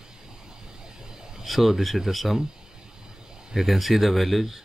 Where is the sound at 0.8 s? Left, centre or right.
Right.